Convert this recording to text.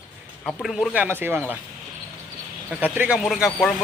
அப்படி முருங்கைக்காய் என்ன செய்வாங்களா? கத்திரிக்காய் முருங்கைக்காய் குழம்பு.